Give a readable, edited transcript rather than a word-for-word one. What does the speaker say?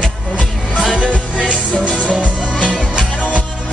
Under the mistletoe. I don't wanna.